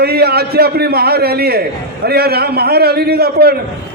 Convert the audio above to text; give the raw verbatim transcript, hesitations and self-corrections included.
ही आजची आपली महारॅली आहे आणि या रा- महारॅलीनेच आपण.